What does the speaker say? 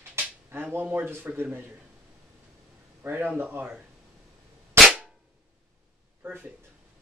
And one more just for good measure. Right on the R. Perfect.